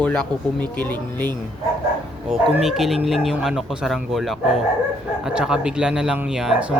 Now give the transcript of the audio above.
Ko kumikilingling. O kumikilingling yung ano ko, saranggola ko. At saka bigla na lang yan.